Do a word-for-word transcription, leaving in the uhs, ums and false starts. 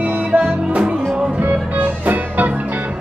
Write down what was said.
Mio.